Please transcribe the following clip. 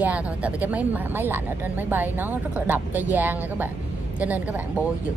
Da thôi, tại vì cái máy lạnh ở trên máy bay nó rất là độc cho da nha các bạn, cho nên các bạn bôi dưỡng.